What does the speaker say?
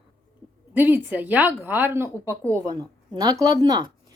Дивіться, як гарно упаковано. Накладна.